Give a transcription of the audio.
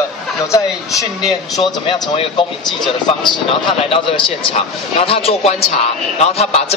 有在训练说怎么样成为一个公民记者的方式，然后他来到这个现场，然后他做观察，然后他把这。